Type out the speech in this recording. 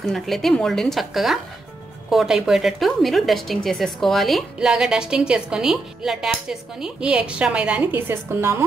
ఉన్నట్లయితే మోల్డ్ని చక్కగా కోట్ అయిపోయేటట్టు మీరు డస్టింగ్ చేసేసుకోవాలి. ఇలాగ డస్టింగ్ చేసుకొని ఇలా ట్యాప్ చేసుకొని ఈ ఎక్స్ట్రా మైదాని తీసేసుకుందాము.